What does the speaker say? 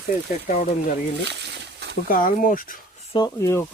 Set అవ్వడం జరిగింది. ఒక ఆల్మోస్ట్ సో ఈ.